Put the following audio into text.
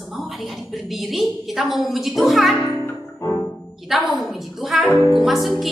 Mau adik-adik berdiri, kita mau memuji Tuhan. Kita mau memuji Tuhan, kumasuki.